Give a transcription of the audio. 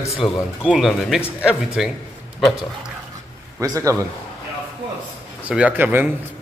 Slogan, Goldenway makes everything better. Where's the Kevin? Yeah, of course. So we are Kevin.